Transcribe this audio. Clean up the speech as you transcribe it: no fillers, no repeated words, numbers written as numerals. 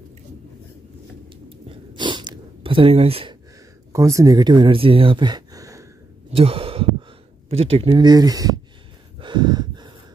पता नहीं गाइस कौन सी नेगेटिव एनर्जी है यहाँ पे जो मुझे टिकने नहीं दे रही।